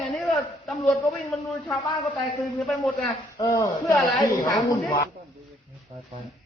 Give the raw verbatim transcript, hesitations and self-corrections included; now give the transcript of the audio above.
นี่ก็ตำรวจก็วิ่งมันดูชาวบ้านก็แตกตื่นกันไปหมดไง เออ เพื่ออะไรผมถามคุณดิ ไปไป